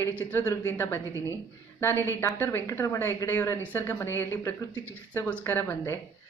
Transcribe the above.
ಹೇಳಿ ಚಿತ್ರದುರ್ಗದಿಂದ ಬಂದಿದ್ದೀನಿ. ನಾನಿಲ್ಲಿ ಡಾಕ್ಟರ್ ವೆಂಕಟರಮಣ ಹೆಗ್ಗಡೆಯವರ ನಿಸರ್ಗ ಮನೆಯಲ್ಲಿ ಪ್ರಕೃತಿ ಚಿಕಿತ್ಸೆಗೋಸ್ಕರ ಬಂದೆ.